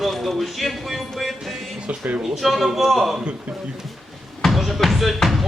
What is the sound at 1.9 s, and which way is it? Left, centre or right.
Speech, right.